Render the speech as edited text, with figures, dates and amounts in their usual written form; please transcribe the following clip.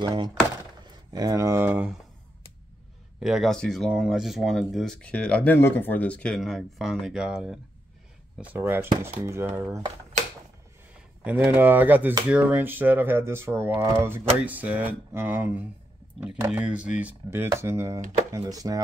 So, and yeah, I got these long. I just wanted this kit. I've been looking for this kit and I finally got it. It's a ratchet and screwdriver. And then I got this GearWrench set. I've had this for a while. It's a great set. You can use these bits in the snap.